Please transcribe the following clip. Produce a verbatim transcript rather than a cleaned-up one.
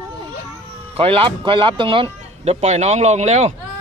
คอยรับคอยรับตรงนั้นเดี๋ยวปล่อยน้องลงเร็ว